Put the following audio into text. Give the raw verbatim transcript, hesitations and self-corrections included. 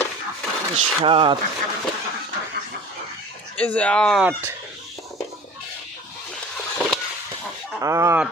সাত, এই যে আট, আট।